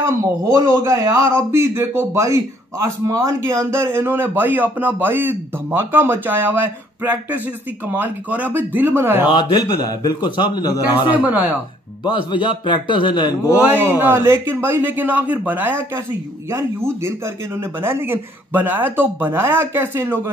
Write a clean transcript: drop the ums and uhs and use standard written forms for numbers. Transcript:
माहौल होगा यार। अभी देखो भाई आसमान के अंदर इन्होंने भाई अपना भाई धमाका मचाया हुआ है। प्रैक्टिस इतनी कमाल की कर रहे हैं। अबे दिल बनाया, हाँ दिल बनाया, बिल्कुल सामने नजर आ रहा। कैसे बनाया? बस भैया प्रैक्टिस है ना इनको, वही ना। लेकिन भाई लेकिन आखिर बनाया कैसे यार? यूं दिल करके इन्होंने बनाया, लेकिन बनाया तो बनाया कैसे इन लोगों ने?